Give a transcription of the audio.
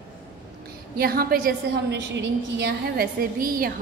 यहाँ पे जैसे हमने शेडिंग किया है वैसे भी यहाँ।